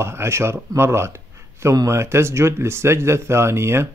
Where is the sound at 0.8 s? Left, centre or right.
Right.